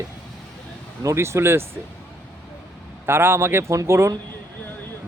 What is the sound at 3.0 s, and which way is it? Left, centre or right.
Speech, right.